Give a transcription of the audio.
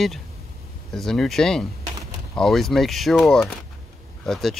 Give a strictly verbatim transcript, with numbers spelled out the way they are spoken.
Is a new chain. Always make sure that the